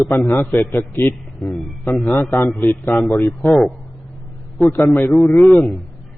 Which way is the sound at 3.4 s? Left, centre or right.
Centre.